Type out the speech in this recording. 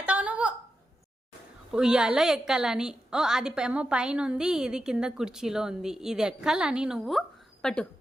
నువ్వు ఉయ్యాలో ఎక్కాలని. ఓ అది ఏమో పైన ఉంది, ఇది కింద కుర్చీలో ఉంది. ఇది ఎక్కాలని నువ్వు పట్టు.